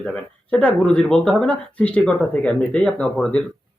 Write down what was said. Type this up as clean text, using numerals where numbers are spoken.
যাবেন। সেটা গুরুজির বলতে হবে না, সৃষ্টিকর্তা থেকে এমনিতেই আপনি অপরাধীর।